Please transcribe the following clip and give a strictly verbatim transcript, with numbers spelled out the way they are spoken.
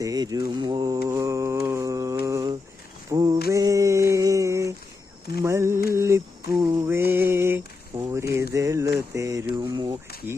തരുമോ? പൂവേ മല്ലിപ്പൂവേ, ഒരിതള് തരുമോ?